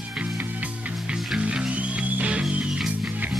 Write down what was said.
(no speech)